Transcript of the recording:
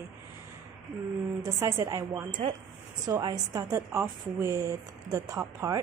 the size that I wanted. So I started off with the top part.